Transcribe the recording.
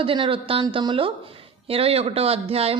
దినవృత్తాంతములు 21వ అధ్యాయం.